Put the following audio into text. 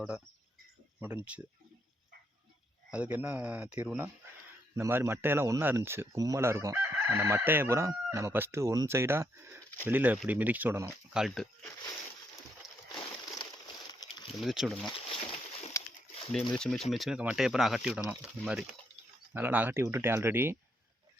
முடிஞ்சுச்சு. அதுக்கு என்ன தீர்வுனா, இந்த மாதிரி மட்டையெல்லாம் ஒன்றா இருந்துச்சு, கும்பலாக இருக்கும். அந்த மட்டையை பூரா நம்ம ஃபஸ்ட்டு ஒன் சைடாக வெளியில் இப்படி மிதிச்சு விடணும். கால்ட்டு மிதிச்சு விடணும். இப்படியே மிதிச்சு மிதிச்சு மிதிச்சு மட்டையை பூரா அகட்டி விடணும். இந்த மாதிரி நல்லா நான் அகட்டி விட்டுட்டேன் ஆல்ரெடி.